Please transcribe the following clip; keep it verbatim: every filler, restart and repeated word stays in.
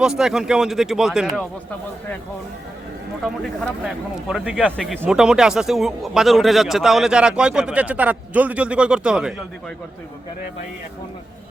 অবস্থা এখন কেমন যদি একটু বলতেন। বাজারের অবস্থা বলতে এখন মোটামুটি খারাপ না, এখন উপরের দিকে আছে কিছু। মোটামুটি আস্তে আস্তে উ- বাজার উঠে যাচ্ছে। তাহলে যারা ক্রয় করতে চাচ্ছে তারা জলদি জলদি ক্রয় করতে হবে। জলদি ক্রয় করতে হইব। কেরে ভাই, এখন।